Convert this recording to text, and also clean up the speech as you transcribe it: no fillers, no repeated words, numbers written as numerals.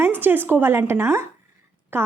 చేసుకోవాలంటనా?